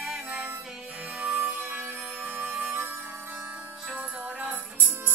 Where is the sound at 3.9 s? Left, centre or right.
Right.